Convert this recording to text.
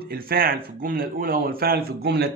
الفاعل في الجملة الأولى هو الفاعل في الجملة.